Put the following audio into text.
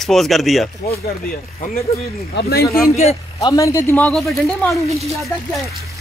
Expose कर दिया। Expose कर दिया हमने कभी। अब मैं इनके दिमागों पे डंडे मारूंगी, इनकी याददाश्त जाए।